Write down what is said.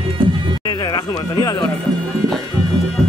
राख्नु भन्छ नि।